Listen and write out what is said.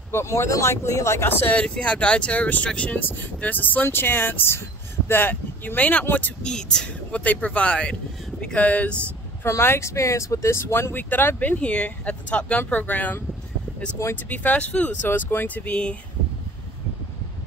But more than likely, like I said, if you have dietary restrictions, there's a slim chance that you may not want to eat what they provide, because from my experience with this 1 week that I've been here at the Top Gun program, it's going to be fast food. So it's going to be